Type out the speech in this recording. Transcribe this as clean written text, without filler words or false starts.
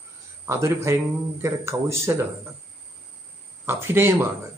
അതൊരു ഭയങ്കര കൗശലമാണ്, അഭിനയമാണ്.